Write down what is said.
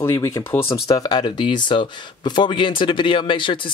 Hopefully we can pull some stuff out of these. So before we get into the video, make sure to